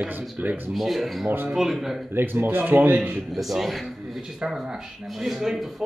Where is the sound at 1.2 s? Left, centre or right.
Right.